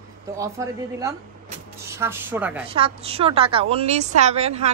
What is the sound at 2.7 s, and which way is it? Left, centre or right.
A woman's voice, centre.